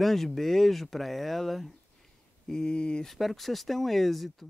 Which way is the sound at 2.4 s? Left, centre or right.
Centre.